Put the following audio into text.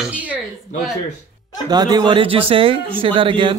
Cheers. No cheers. Daddy, what did you say? Say that again.